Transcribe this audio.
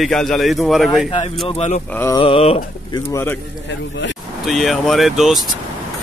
क्या हाल चाल है? ईद मुबारक भाई। व्लॉग वालों ईद मुबारक। तो ये हमारे दोस्त।